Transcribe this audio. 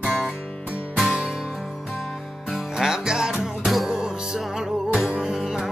I've got no ghosts all over my